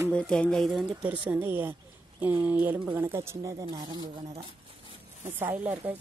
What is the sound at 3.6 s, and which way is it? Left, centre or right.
Speech, right.